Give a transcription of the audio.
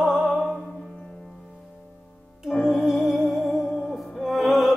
Du.